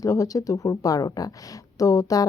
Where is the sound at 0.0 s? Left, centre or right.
Left.